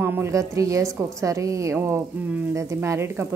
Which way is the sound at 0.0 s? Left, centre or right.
Centre.